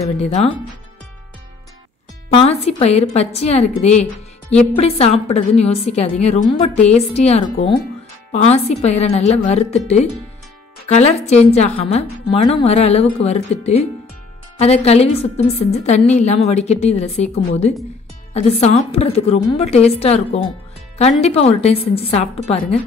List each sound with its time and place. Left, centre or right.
0.2 s a woman's voice: centre
2.3 s a woman's voice: centre
21.2 s a woman's voice: centre